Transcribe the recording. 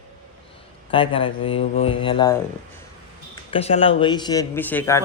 काय करायचं ह्याला? कशाला उगा इशे बिशे काढ.